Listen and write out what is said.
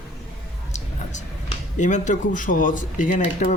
আচ্ছা, এই ম্যাথটা খুব সহজ। এখানে একটা।